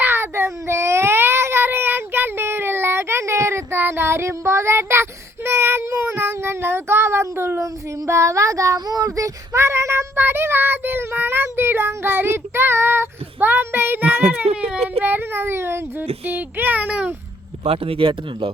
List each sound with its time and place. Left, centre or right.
0.0 s baby cry: right
7.6 s child singing: right
10.2 s child singing: right